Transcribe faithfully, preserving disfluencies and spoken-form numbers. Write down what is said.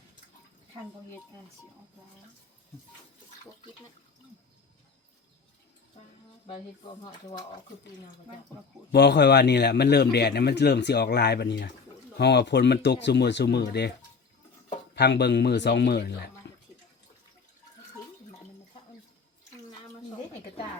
คันบ่เฮ็ดอันสิออกแล้ว พวกกิ๊กนะ บาเฮ็ดกวมเหาะจะว่าออกคือปีนาบ่จัก บ่ค่อยว่านี่แหละมันเริ่มแดดเนี่ยมันเริ่มสิออกลายบัดนี้นะเพราะว่าฝนมันตกซุมื้อซุมื้อเด้ พังเบิ่งมือสองมื้อนี่แหละ น้ำมา นี่เด้ในกระตา